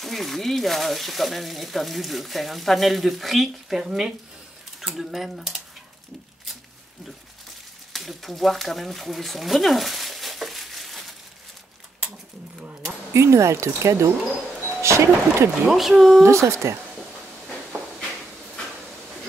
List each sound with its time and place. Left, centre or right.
0.0 s speech: centre
7.9 s a sound: centre
13.1 s speech: right
15.7 s speech: centre
16.2 s speech: right